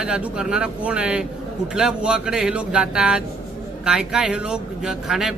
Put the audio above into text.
जादू करणारा कोण आहे, कुठल्या बुवाकडे हे लोक जातात, काय काय हे लोक खाण्या.